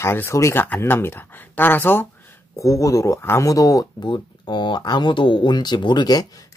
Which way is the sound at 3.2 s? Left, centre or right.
Left.